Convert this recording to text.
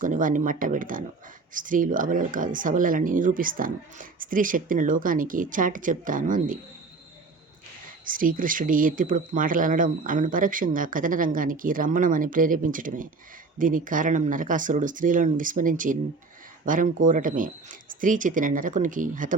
వాణ్ణి మట్టబెడతాను. స్త్రీలు అబలలు కాదు, సబలలని నిరూపిస్తాను. స్త్రీ శక్తిని లోకానికి చాటి చెప్తాను అంది. శ్రీకృష్ణుడి ఎత్తిపొడుపు మాటలు అనడం ఆమెను పరోక్షంగా కథన రంగానికి రమ్మనమని ప్రేరేపించటమే. దీనికి కారణం నరకాసురుడు స్త్రీలను విస్మరించి వరం కోరటమే. స్త్రీ చేతనే నరకునికి హతం.